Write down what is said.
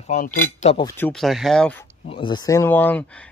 I found two type of tubes I have, the thin one.